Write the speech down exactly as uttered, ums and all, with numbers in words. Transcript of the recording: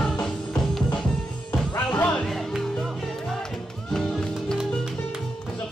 Round one.